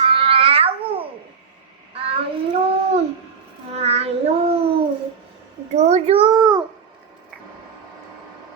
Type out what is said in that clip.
Au. Anu. Anu. Dudu.